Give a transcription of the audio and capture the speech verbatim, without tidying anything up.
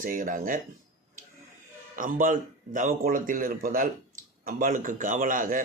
செய்கிறாங்க. அம்பாள் தவக்கோலத்தில் இருப்பதால் அம்பாளுக்கு காவலாக.